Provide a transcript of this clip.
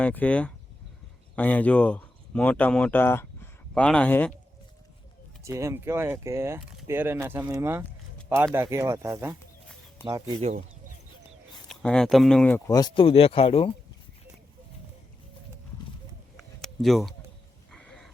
છે. અહીંયા જો મોટા મોટા પાણા છે, જે એમ કહેવાય કે તેરેના સમયમાં પાડા કહેવાતા હતા. બાકી જો અહીંયા તમને હું એક વસ્તુ દેખાડું. જો.